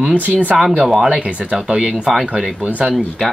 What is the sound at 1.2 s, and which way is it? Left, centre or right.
Speech, right.